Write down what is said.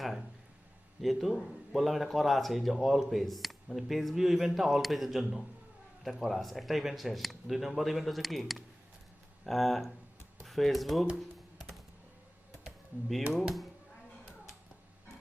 হয়, যেহেতু বললাম এটা করা আছে, এই যে অল পেজ, মানে পেজ ভিউ ইভেন্টটা অল পেজের জন্য এটা করা আছে। একটা ইভেন্ট শেষ। দুই নম্বর ইভেন্ট হচ্ছে কি? Facebook view.